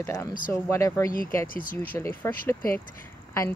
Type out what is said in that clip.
them. So whatever you get is usually freshly picked and